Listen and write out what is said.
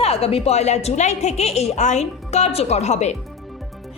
আগামী 1 জুলাই থেকে এই আইন কার্যকর হবে।